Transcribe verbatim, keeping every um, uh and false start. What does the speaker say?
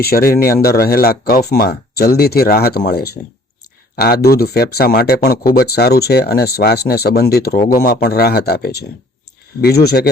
શરીરની અંદર રહેલા કફમાં જલ્દીથી રાહત મળે છે. આ દૂધ ફેફસા માટે પણ ખૂબ જ સારું છે અને શ્વાસને સંબંધિત રોગોમાં પણ રાહત આપે છે. બીજું છે કે.